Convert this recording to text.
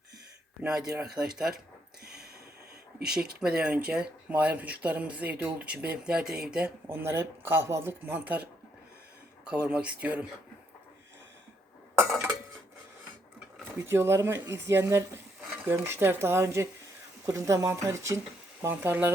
Günaydın arkadaşlar. İşe gitmeden önce malum çocuklarımız evde olduğu için benimkiler de evde. Onlara kahvaltılık mantar kavurmak istiyorum. Videolarımı izleyenler görmüşler daha önce fırında mantar için mantarları.